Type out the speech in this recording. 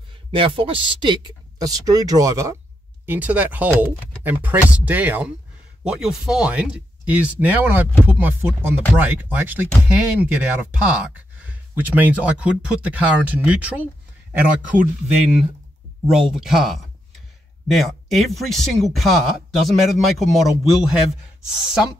Now, if I stick a screwdriver into that hole and press down, what you'll find is now when I put my foot on the brake, I actually can get out of park, which means I could put the car into neutral and I could then roll the car. Now, every single car, doesn't matter the make or model, will have something.